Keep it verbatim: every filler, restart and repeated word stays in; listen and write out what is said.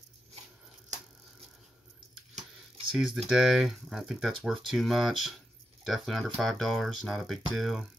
Seize the Day. I don't think that's worth too much. Definitely under five dollars. Not a big deal.